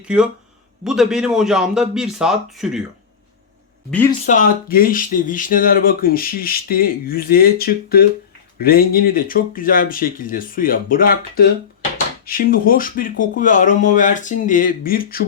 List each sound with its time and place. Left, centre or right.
0.0 s a man's voice: centre
4.3 s speech: left